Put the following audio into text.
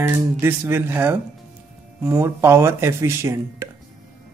And this will have more power efficient.